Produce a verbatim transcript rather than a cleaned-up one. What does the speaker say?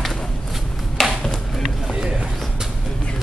Yeah.